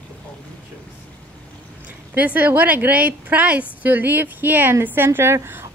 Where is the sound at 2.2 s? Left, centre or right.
Right.